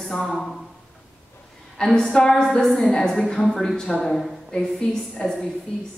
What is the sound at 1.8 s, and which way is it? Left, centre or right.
A woman's voice, centre.